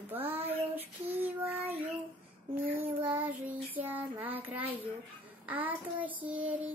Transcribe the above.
Баюшки баю, не ложися на краю, а то херень.